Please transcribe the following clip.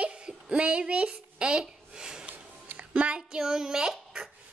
Mavis and Matthew Mick.